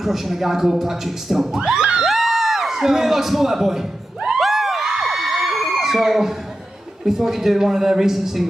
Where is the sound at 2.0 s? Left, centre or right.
Centre.